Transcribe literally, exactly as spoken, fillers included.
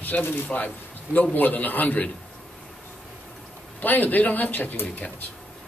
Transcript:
seventy-five, no more than a hundred. They don't have checking accounts.